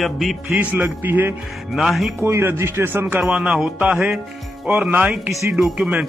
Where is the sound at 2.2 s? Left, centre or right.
Right.